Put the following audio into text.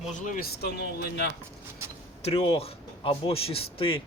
Можливість встановлення трьох або шести.